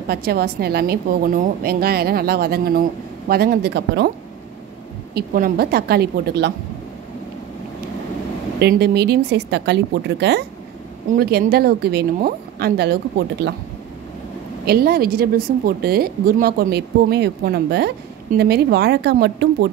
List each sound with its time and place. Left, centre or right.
0.1 s a woman's voice: right
5.1 s a woman's voice: right
8.5 s a woman's voice: right
14.6 s a woman's voice: right